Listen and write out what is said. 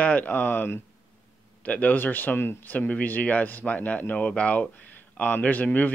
That those are some movies you guys might not know about. There's a movie.